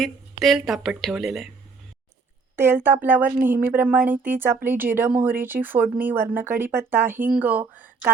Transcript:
तेल तापत ठेवलेलं आहे. तेल तापल्यावर नेहमीप्रमाणे तीच आपली जिरं मोहरीची फोडणी, वरनं कढीपत्ता, हिंग.